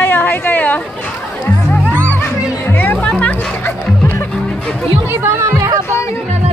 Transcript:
Kayo, hi kayo. Yung iba mamaya habang.